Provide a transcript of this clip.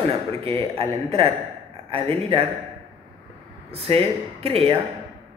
Porque al entrar a delirar se crea.